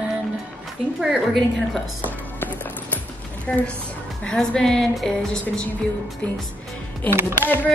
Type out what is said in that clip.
I think we're getting kind of close. My purse. My husband is just finishing a few things in the bedroom.